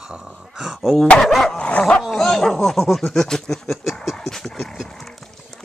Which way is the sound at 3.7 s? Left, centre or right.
Centre.